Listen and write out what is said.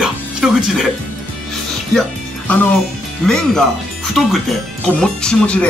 一口で。いや、麺が太くてこうもっちもちで。